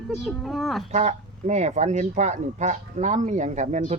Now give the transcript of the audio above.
พระแม่ฝันเห็นพระนี่ พระนามอีหยัง ถ้าแม่นเพิ่น